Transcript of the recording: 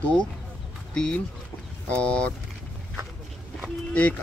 2, 3 और 1।